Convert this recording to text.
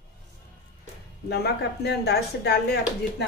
नमक अपने अंदाज से डाल लें, आप जितना।